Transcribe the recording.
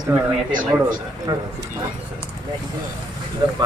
ನೋಡೋದು.